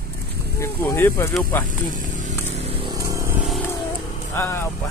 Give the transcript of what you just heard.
Quer correr pra ver o parquinho. Ah, o parquinho.